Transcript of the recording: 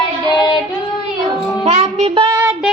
Happy birthday.